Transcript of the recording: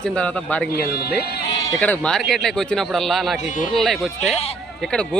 వచ్చిన తర్వాత బార్గింగ్ అనేది ఉంటుంది. ఇక్కడ మార్కెట్లోకి వచ్చినప్పుడల్లా నాకు ఈ గొర్రెల్లోకి వస్తే ఇక్కడ.